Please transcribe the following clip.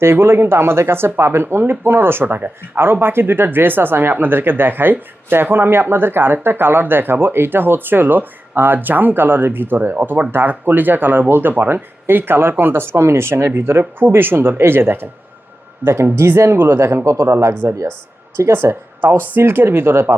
তো এগুলো কিন্তু আমাদের কাছে পাবেন অনলি 1500 টাকায়। আরও বাকি দুইটা ড্রেস আছে, আমি আপনাদেরকে দেখাই। তো এখন আমি আপনাদেরকে আরেকটা কালার দেখাবো। এইটা হচ্ছে হলো জাম কালারের ভিতরে অথবা ডার্ক কলিজা কালার বলতে পারেন। এই কালার কন্ট্রাস্ট কম্বিনেশনের ভিতরে খুবই সুন্দর। এই যে দেখেন, দেখেন ডিজাইনগুলো দেখেন কতটা লাক্সারিয়াস, ঠিক আছে? তাও সিল্কের ভিতরে।